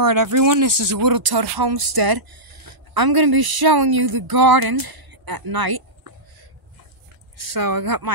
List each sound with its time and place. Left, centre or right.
0.0 s speech: right
7.3 s speech: right